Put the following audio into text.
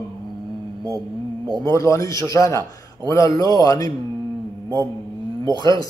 אומרת לו, אני שושנה. אומר לה, לא, אני מוכר.